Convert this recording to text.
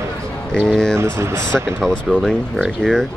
And this is the second tallest building right here.